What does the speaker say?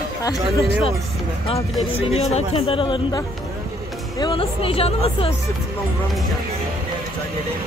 Can yeleği var üstünde. Abiler eğleniyorlar kendi aralarında. Memo, nasıl, heyecanlı mısın? Sırtımdan vuramayacağım. Can yeleği.